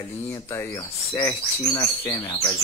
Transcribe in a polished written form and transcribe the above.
Galinha tá aí, ó, certinho na fêmea, rapaziada.